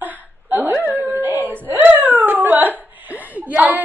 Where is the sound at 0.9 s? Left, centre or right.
Right.